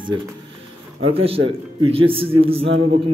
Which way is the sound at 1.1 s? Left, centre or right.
Right.